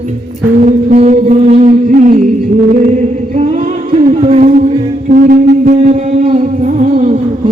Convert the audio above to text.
तुकोबांची गुरे राखतो पुरंदराचा.